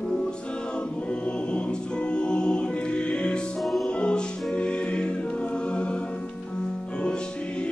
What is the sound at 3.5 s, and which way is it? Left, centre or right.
Music, centre.